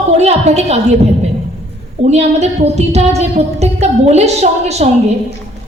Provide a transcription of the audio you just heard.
করে আপনাকে কাঁদিয়ে ফেলবেন। উনি আমাদের প্রতিটা যে প্রত্যেকটা বোলের সঙ্গে সঙ্গে।